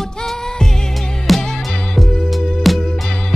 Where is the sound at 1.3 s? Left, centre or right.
Centre.